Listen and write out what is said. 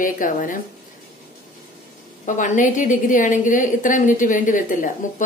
Bake ആവാന്. അപ്പൊ 180 degree ആണെങ്കിൽ ഇത്ര മിനിറ്റ് വേണ്ടി വരത്തില്ല. 30.